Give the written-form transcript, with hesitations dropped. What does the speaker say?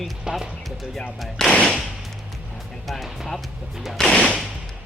ปั๊บกดตัวยาวไป แทงไปปั๊บกดตัวยาวไป